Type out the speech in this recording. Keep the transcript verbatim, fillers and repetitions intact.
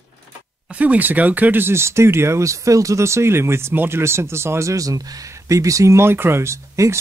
A few weeks ago, Curtis's studio was filled to the ceiling with modular synthesizers and B B C Micros. He